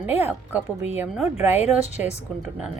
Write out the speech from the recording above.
ఒక cup బియ్యంను dry roast చేసుకుంటున్నాను.